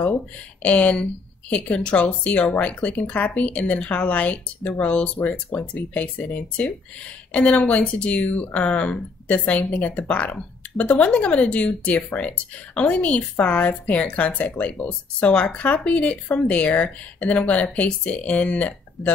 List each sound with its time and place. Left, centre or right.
0.0 s speech: left